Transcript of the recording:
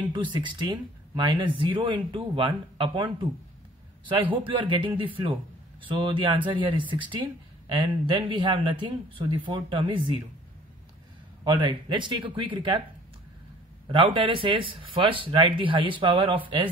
Into 16 minus 0 into 1 upon 2. So I hope you are getting the flow. So the answer here is 16, and then we have nothing, so the fourth term is 0. Alright, let's take a quick recap. Routh array says first write the highest power of S.